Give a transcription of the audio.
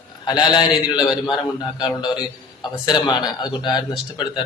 ഹലാലായ രീതിയിലുള്ള വരുമാനം ഉണ്ടാക്കാനുള്ള ഒരു അവസരമാണ്. അതുകൊണ്ട് ആരും നഷ്ടപ്പെടുത്താൻ.